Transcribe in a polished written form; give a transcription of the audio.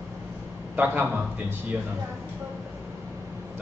.com 吗？.cn 啊。